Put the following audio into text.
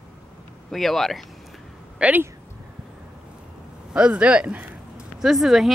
We get water. Ready? Let's do it. So this is a